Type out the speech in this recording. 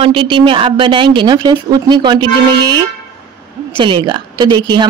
Quantity में आप बनाएंगे ना फ्रेंड्स, उतनी क्वांटिटी में ये चलेगा। तो देखिए।